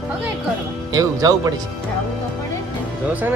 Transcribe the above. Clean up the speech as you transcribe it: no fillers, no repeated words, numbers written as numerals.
હગાઈ કરવા. એવું જવું પડે છે? જાવું તો પડે ને. જોશે ને.